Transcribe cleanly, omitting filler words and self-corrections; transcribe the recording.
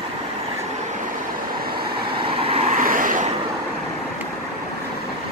(no speech)